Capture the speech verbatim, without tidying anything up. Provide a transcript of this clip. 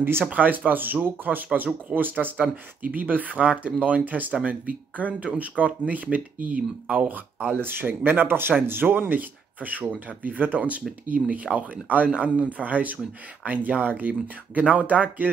Und dieser Preis war so kostbar, so groß, dass dann die Bibel fragt im Neuen Testament, wie könnte uns Gott nicht mit ihm auch alles schenken? Wenn er doch seinen Sohn nicht verschont hat, wie wird er uns mit ihm nicht auch in allen anderen Verheißungen ein Ja geben? Und genau da gilt